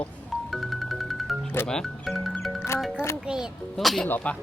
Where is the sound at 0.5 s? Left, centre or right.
Centre.